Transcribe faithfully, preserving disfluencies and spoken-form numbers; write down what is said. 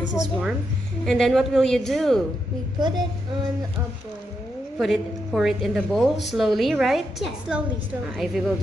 This is warm. And then what will you do? We put it on a bowl. Put it, pour it in the bowl slowly, right? Yeah, slowly, slowly. Uh, Ivy will.